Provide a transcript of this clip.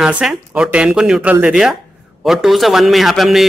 यहाँ से और 10 को न्यूट्रल दे दिया। और 2 से 1 में यहाँ पे हमने